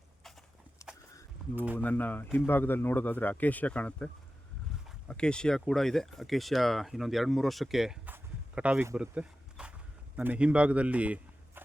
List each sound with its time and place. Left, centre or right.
0.8 s a sound: left
1.5 s a man's voice: right
1.8 s a man's voice: left; by 7.9 s centre
8.5 s speech: centre
9.0 s a sound: centre
10.3 s a man's voice: centre